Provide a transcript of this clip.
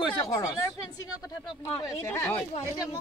গৈছে খৰচ। চ'লাৰ ফেন্সিঙৰ কথাটো আপুনি কৈ আছে, হা? এতিয়া।